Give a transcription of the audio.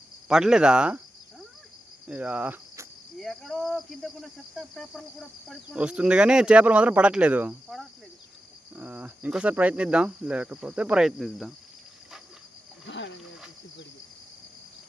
పడలేదా? Yeah. ఎక్కడో కిందకున్న చెత్త పేపర్లు కూడా పడిపోయి వస్తుంది కానీ చేపలు మాత్రం పడట్లేదు. పడట్లేదు. ఇంకోసారి ప్రయత్నిద్దాం, లేకపోతే ప్రయత్నిద్దాం.